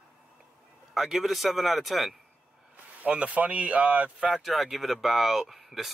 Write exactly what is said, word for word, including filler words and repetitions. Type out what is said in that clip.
I give it a seven out of ten. On the funny uh, factor, I give it about the